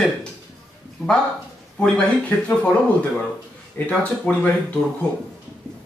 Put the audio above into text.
বা পরিবাহীর ক্ষেত্রফলও বলতে পারো। এটা হচ্ছে পরিবাহীর দৈর্ঘ্য।